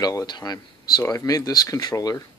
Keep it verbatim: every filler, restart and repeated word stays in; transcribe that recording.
All the time. So I've made this controller.